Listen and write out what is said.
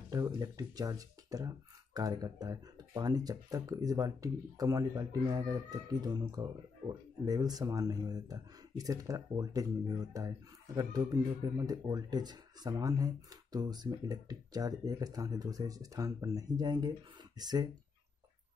वो electric charge की तरह कार्य करता है। तो पानी जब तक इस बाल्टी, कम वाली बाल्टी में आएगा, जब तक कि दोनों का लेवल समान नहीं हो जाता। इसी तरह वोल्टेज में भी होता है। अगर दो बिंदुओं के मध्य वोल्टेज समान है तो उसमें इलेक्ट्रिक चार्ज एक स्थान से दूसरे स्थान पर नहीं जाएंगे। इससे।